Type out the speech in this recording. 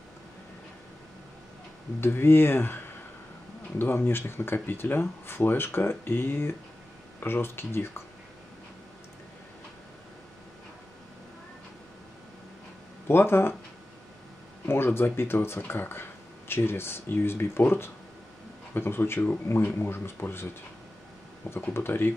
Два внешних накопителя, флешка и жесткий диск. Плата может запитываться как через USB-порт. В этом случае мы можем использовать вот такую батарейку.